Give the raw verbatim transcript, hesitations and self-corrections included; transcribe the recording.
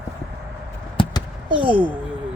오.